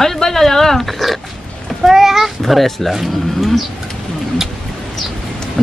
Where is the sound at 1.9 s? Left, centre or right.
Centre.